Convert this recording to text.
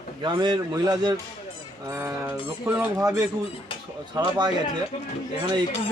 গ্রামের মহিলাদের লক্ষণীয়ভাবে খুব সাড়া পাওয়া গেছে। এখানে 21।